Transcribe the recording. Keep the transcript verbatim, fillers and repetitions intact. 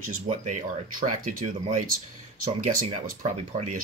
Which is what they are attracted to, the mites. So I'm guessing that was probably part of the issue.